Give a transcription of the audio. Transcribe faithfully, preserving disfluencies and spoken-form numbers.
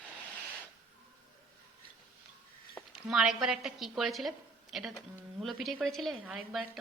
মা আরেকবার একটা কি করেছিলে, এটা মূলো পিঠে করেছিলে, আরেকবার একটা।